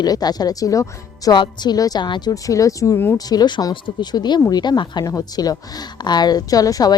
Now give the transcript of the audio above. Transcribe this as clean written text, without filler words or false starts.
তাছাড়া ছিল চপ, ছিল চানাচুর, ছিল চুরমুর, ছিল সমস্ত কিছু দিয়ে মুড়িটা মাখানো হচ্ছিল। আর চলো সবাই।